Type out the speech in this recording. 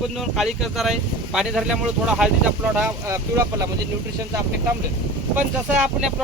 दोन काळी कसदार आहे. पाणी धरल्यामुळे थोडा हळदीचा प्लॉट हा पिवळा पडला, म्हणजे न्यूट्रिशनचा अपटेक थांबलं. पण जसं आपण या